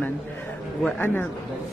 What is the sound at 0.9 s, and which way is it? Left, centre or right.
Speech, left.